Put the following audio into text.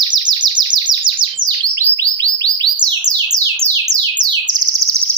(no speech)